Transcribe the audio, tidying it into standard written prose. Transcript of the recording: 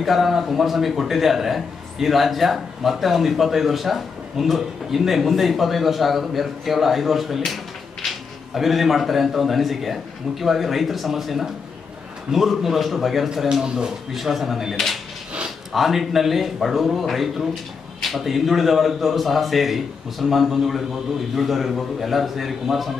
ಅಧಿಕಾರನ ಕುಮಾರಸ್ವಾಮಿ ಕೊಟ್ಟಿದ್ದೇ ಆದರೆ ಈ ರಾಜ್ಯ ಮತ್ತೆ ಒಂದು 25 ವರ್ಷ ಮುಂದೆ 25 ವರ್ಷ ಆಗೋದು ಬೇರೆ, ಕೇವಲ 5 ವರ್ಷದಲ್ಲಿ ಅಭಿವೃದ್ಧಿ ಮಾಡ್ತಾರೆ ಅಂತ ಒಂದು ಅನಿಸಿಕೆ. ಮುಖ್ಯವಾಗಿ ರೈತರ ಸಮಸ್ಯೆನ 100ಕ್ಕೆ 100ರಷ್ಟು ಬಗೆಹರಿಸ್ತಾರೆ ಅನ್ನೋ ಒಂದು ವಿಶ್ವಾಸ ನನ್ನಲ್ಲಿದೆ. ಆ ನಿಟ್ಟಿನಲ್ಲಿ ಬಡವರು, ರೈತರು ಮತ್ತು ಹಿಂದುಳಿದ ವರ್ಗದವರು ಸಹ ಸೇರಿ, ಮುಸಲ್ಮಾನ್ ಬಂಧುಗಳಿರ್ಬೋದು, ಹಿಂದುಳಿದವರು ಇರ್ಬೋದು, ಎಲ್ಲರೂ ಸೇರಿ ಕುಮಾರಸ್ವಾಮಿ.